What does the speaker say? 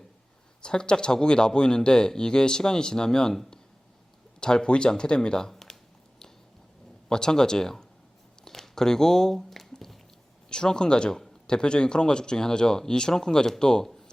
살짝 자국이 나 보이는데 이게 시간이 지나면 잘 보이지 않게 됩니다. 마찬가지예요. 그리고 shrunken 가죽, 대표적인 크롬 가죽 중에 하나죠. 이 shrunken 가죽도